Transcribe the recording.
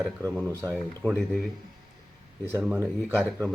ಕಾರ್ಯಕ್ರಮವನ್ನು ಸಹ ಇಟ್ಕೊಂಡಿದ್ದೀವಿ. ಈ ಸನ್ಮಾನ ಈ ಕಾರ್ಯಕ್ರಮ.